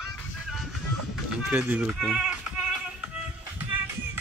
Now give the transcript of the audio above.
Incredibil cum.